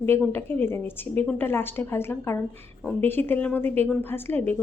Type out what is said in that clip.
বেগুনটাকে ভেজে নিচ্ছি। বেগুনটা লাস্টে ভাজলাম, কারণ বেশি তেলের মধ্যে বেগুন ভাজলে বেগুন।